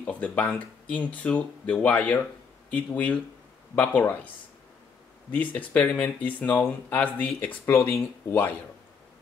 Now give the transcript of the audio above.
Of the bank into the wire, it will vaporize. This experiment is known as the exploding wire.